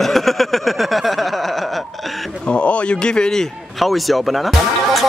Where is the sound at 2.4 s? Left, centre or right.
Left.